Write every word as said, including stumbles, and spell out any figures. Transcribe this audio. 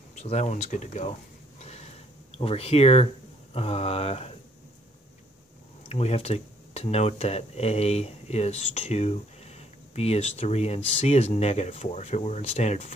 So that one's good to go. Over here, uh, we have to, to note that A is two, B is three, and C is negative four. If it were in standard